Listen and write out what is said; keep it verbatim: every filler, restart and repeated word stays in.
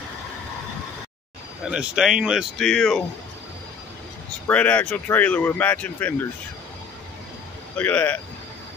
And a stainless steel spread axle trailer with matching fenders. Look at that.